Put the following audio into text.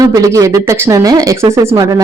ಬೆಳಿಗ್ಗೆ ಎದ್ದ ತಕ್ಷಣನೇ ಎಕ್ಸರ್ಸೈಸ್ ಮಾಡೋಣ.